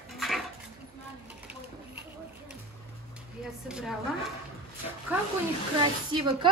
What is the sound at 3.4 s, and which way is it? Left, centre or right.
Speech, centre.